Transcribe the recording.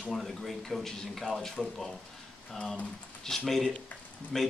One of the great coaches in college football. Just made.